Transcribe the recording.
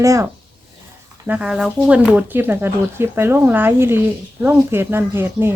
แล้ว นะคะเราผู้เพิ่นดูดคลิปน่ะก็ดูดคลิปไปลงหลายอีหลีลงเพจนั่นเพจนี่